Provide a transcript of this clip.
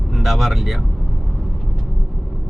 ഉണ്ടാവാറില്ല.